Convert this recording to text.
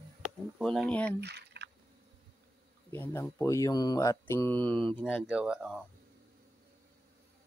Yan po lang yan. Yan lang po yung ating ginagawa. Oh.